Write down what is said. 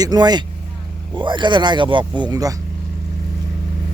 หน่วย โอ้ยก็ทนายก็บอกปลูกตัว